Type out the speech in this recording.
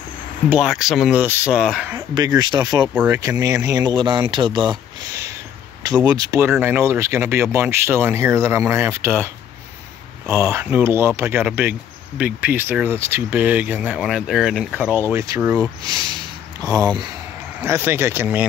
Block some of this bigger stuff up where I can manhandle it onto the wood splitter, and I know there's going to be a bunch still in here that I'm going to have to noodle up. I got a big, big piece there that's too big, and that one there I didn't cut all the way through. I think I can